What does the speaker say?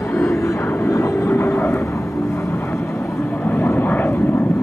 (no speech)